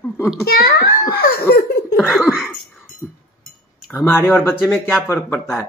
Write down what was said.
क्या? हमारे और बच्चे में क्या फर्क पड़ता है?